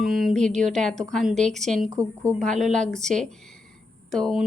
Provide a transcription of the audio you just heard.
ভিডিওটা এতক্ষণ দেখছেন, খুব খুব ভালো লাগছে। তো।